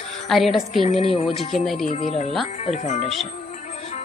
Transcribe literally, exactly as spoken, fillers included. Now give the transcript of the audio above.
ആര്യയുടെ സ്കിന്നിന് യോജിക്കുന്ന രീതിയിലുള്ള ഒരു ഫൗണ്ടേഷൻ.